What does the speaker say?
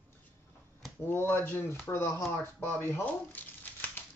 Legends for the Hawks, Bobby Hull.